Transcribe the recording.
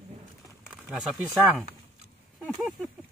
Rasa pisang.